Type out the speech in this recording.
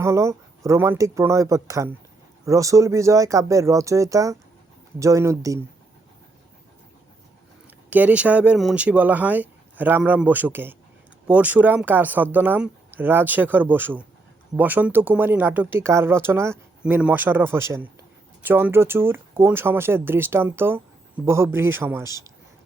হল রোমান্টিক প্রণয়োপাখ্যান। রসুল বিজয় কাব্যের রচয়িতা জৈনুদ্দিন। কেরি সাহেবের মুন্সি বলা হয় রামরাম বসুকে। পরশুরাম কার ছদ্মনাম? রাজশেখর বসু। বসন্তকুমারী নাটকটি কার রচনা? মীর মশাররফ হোসেন। চন্দ্রচূড় কোন সমাসের দৃষ্টান্ত? বহুব্রীহি সমাস।